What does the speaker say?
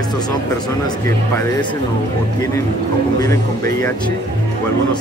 Estos son personas que padecen o tienen o conviven con VIH o algunos.